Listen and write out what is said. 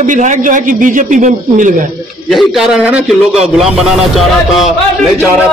विधायक जो है कि बीजेपी में मिल गए। यही कारण है ना कि लोग गुलाम बनाना चाह रहा था, नहीं चाह रहा।